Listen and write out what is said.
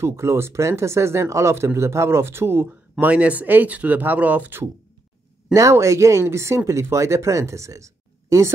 2 close parenthesis, then all of them to the power of 2 minus 8 to the power of 2. Now again we simplify the parentheses.